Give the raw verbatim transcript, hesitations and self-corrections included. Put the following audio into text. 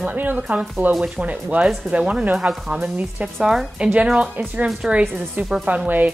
Let me know in the comments below which one it was, because I wanna know how common these tips are. In general, Instagram stories is a super fun way.